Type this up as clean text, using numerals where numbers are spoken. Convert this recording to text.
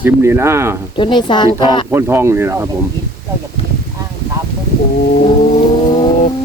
กิมนี่นะ จนได้สร้าง ที่ทอง พระ พ้นทองนี่นะครับผม โอ้